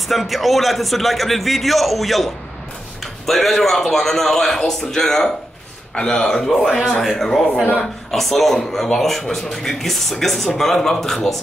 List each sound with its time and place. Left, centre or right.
0.1 s a man's voice: centre
6.5 s a man's voice: centre